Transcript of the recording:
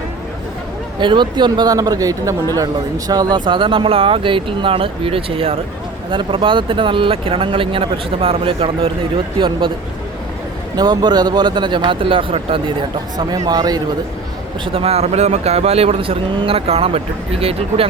79-ാം number ഗേറ്റിന്റെ മുന്നിലുള്ളത്. ഇൻഷാ അല്ലാഹ് സാധാരണ നമ്മൾ ആ ഗേറ്റിൽ നിന്നാണ് വീഡിയോ ചെയ്യാറ്. എന്നാലും പ്രഭാതത്തിന്റെ നല്ല കിരണങ്ങളിങ്ങനെ പരിശുദ്ധമായ ഹറമിലേക്ക് കടന്നു വരുന്ന 29 നവംബർ, അതുപോലെ തന്നെ ജമാഅത്തുൽ ആഖിർ 8-ാം തീയതി കേട്ടോ. സമയം 6:20. പരിശുദ്ധമായ ഹറമിൽ നമുക്ക് കഅബാലയം ഇവിടുന്ന് ചെറുങ്ങനെ കാണാൻ പറ്റും. ഈ ഗേറ്റിൽ കൂടി.